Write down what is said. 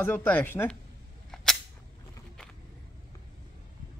Fazer o teste, né?